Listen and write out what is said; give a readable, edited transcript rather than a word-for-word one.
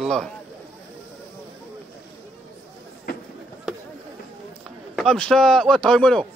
الله. Amecta wa tɣimunyu.